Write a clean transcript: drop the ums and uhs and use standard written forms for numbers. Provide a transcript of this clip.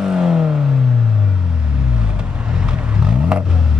(no speech)